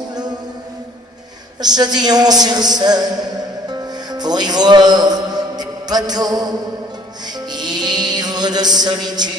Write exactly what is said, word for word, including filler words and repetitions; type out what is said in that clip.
À Châtillon-sur-Seine, pour y voir des bateaux ivres de solitude.